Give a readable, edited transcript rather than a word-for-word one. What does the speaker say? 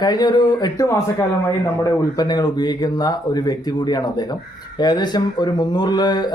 കഴിഞ്ഞ ഒരു 8 മാസക്കാലമായി നമ്മുടെ ഉൽപ്പന്നങ്ങൾ ഉപയോഗിക്കുന്ന ഒരു വ്യക്തി കൂടിയാണ് അദ്ദേഹം. ഏകദേശം ഒരു 300-ൽ